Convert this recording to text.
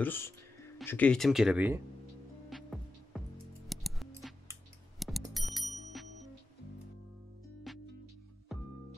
Çünkü eğitim kelebeği.